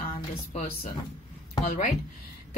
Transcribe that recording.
And this person. All right.